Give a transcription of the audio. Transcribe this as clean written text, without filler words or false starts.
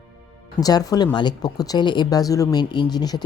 যার ফলে মালিক পক্ষ চাইলে এই বাসগুলো মেইন ইঞ্জিনের সাথে।